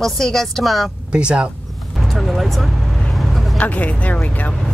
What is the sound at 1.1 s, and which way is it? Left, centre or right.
Speech, centre.